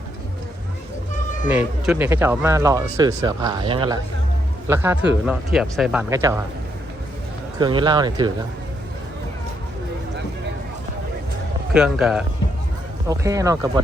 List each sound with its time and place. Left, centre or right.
1.5 s speech: centre
4.7 s speech: centre
7.6 s speech: centre
11.7 s a man's voice: centre
13.1 s speech: centre